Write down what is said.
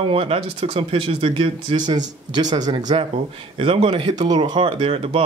I want, and I just took some pictures to get just as an example, is I'm going to hit the little heart there at the bottom.